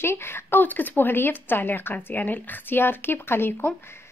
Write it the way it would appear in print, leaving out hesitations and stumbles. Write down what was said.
او تكتبوها ليا في التعليقات، يعني الاختيار كيبقى لكم.